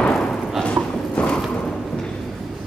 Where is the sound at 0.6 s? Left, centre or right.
Left.